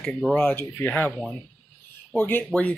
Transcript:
Garage if you have one, or get where you